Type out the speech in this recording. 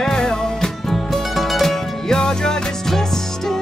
Your drug is twisted.